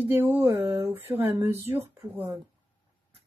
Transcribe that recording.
Vidéos au fur et à mesure pour